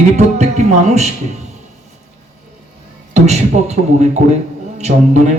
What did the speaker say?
তিনি প্রত্যেকটি মানুষকে তুলসীপত্র মনে করে চন্দনের।